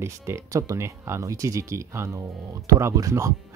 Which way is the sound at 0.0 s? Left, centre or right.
Right.